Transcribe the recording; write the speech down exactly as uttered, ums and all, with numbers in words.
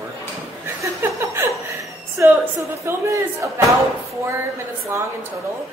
So, so the film is about four minutes long in total.